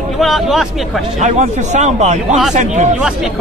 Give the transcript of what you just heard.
You ask me a question. I want a soundbite, one sentence. You ask me a